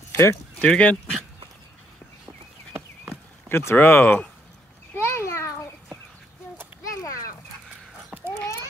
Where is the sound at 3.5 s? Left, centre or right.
Left.